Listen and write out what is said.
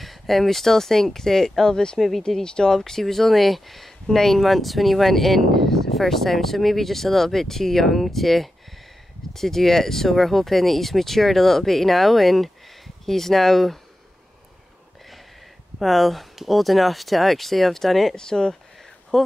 And we still think that Elvis maybe did his job because he was only 9 months when he went in the first time, so maybe just a little bit too young to do it. So we're hoping that he's matured a little bit now and he's now, well, old enough to actually have done it. So